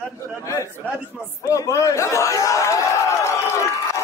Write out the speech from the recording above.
Fertig, Mann. Vorbei!